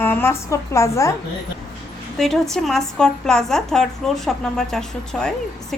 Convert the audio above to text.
Mascot plaza. তো এটা হচ্ছে Mascot Plaza, third floor, shop number 406।